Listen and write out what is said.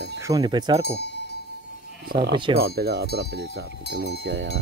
Și unde? Pe Țarcu? Sau pe ce? Aproape, da, aproape de Țarcu, pe munții aia.